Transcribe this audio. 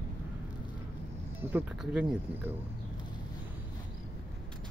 Но только когда нет никого.